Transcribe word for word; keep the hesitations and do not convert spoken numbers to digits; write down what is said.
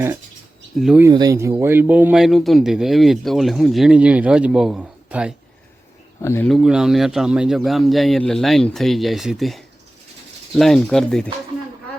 લુયું ત્યાંથી ઓઇલ બહુ માર્યું હતું ને તે એવી તો ઓલે હું ઝીણી ઝીણી રજ બહુ થાય. અને લુગડાની અટાણમાં જો ગામ જાય એટલે લાઈન થઈ જાય સીધી, લાઈન કરી દીધી.